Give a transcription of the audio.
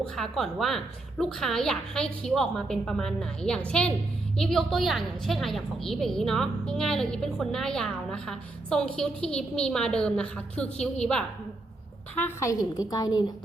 กค้าก่อนว่าลูกค้าอยากให้คิ้วออกมาเป็นประมาณไหน อย่างเช่นอีฟยกตัวอย่างอย่างเช่นอะอย่างของอีฟอย่างนี้เนาะง่ายๆเลยอีฟเป็นคนหน้ายาวนะคะ ทรงคิ้วที่อีฟมีมาเดิมนะคะ คือคิ้วอีฟอะ ถ้าใครเห็นใกล้ๆนี่เนี่ย